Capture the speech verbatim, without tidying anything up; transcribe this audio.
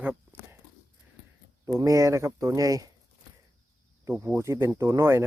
ครับ ตัวแม่นะครับ ตัวใหญ่ ตัวผู้ที่เป็นตัวน้อยนะ